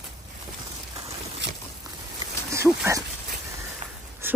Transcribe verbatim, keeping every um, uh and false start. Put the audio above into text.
Super.